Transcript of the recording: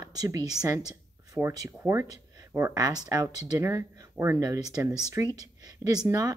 To be sent for to court, or asked out to dinner, or noticed in the street. It is not.